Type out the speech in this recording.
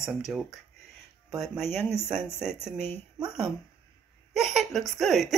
Some joke. But my youngest son said to me, "Mom, your hat looks good."